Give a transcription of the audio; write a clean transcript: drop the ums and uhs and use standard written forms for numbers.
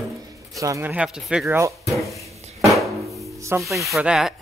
So I'm going to have to figure out something for that.